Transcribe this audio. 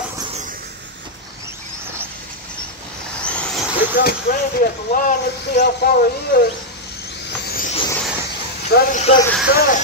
Here comes Randy at the line. Let's see how far he is. 7 seconds back.